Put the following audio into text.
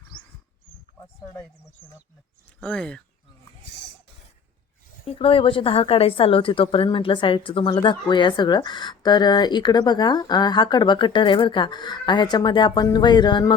पाच साड आहे ती मशीन आपल्या. होय. इकडं वैभवची धार काढायची चालू होती, तोपर्यंत म्हटलं साईडचं तुम्हाला दाखवूया सगळं. तर इकडं बघा, हा कडबा कटर आहे बरं का. ह्याच्यामध्ये आपण वैरण.